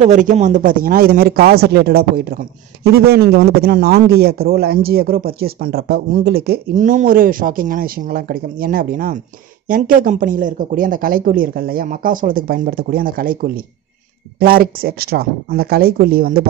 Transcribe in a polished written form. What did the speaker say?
வரைக்கும் வந்து பார்த்தீங்கன்னா இதுமாரி காசு ரிலேட்டடாக போயிட்டுருக்கும். இதுவே நீங்கள் வந்து பார்த்தீங்கன்னா 4 ஏக்கரோ இல்லை 5 ஏக்கரோ பர்ச்சேஸ் பண்ணுறப்ப உங்களுக்கு இன்னும் ஒரு ஷாக்கிங்கான விஷயங்கள்லாம் கிடைக்கும். என்ன அப்படின்னா, என்கே கம்பெனியில் இருக்கக்கூடிய அந்த களைக்கொல்லி இருக்கு இல்லையா, மக்காசோளத்துக்கு பயன்படுத்தக்கூடிய அந்த களைக்கொல்லி கிளாரிக்ஸ் எக்ஸ்ட்ரா, அந்த களைக்கொல்லி வந்து.